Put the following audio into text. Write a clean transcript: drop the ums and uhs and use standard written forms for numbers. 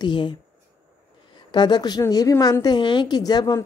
है। राधाकृष्णन ये भी मानते हैं कि जब हम